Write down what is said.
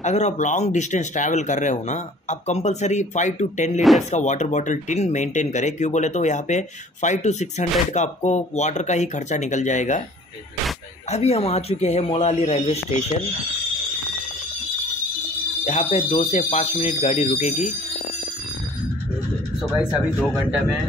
अगर आप long distance travel कर रहे हो ना, आप compulsory 5 to 10 litres का water bottle tin maintain करें। क्यों बोले तो यहाँ पे 500 to 600 का आपको वाटर का ही खर्चा निकल जाएगा। अभी हम आ चुके हैं मौलाली रेलवे स्टेशन। यहाँ पे 2 से 5 मिनट गाड़ी रुकेगी। सो गाइस, अभी 2 घंटे में।